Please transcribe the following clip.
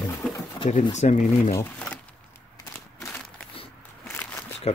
They didn't send me an email. It's got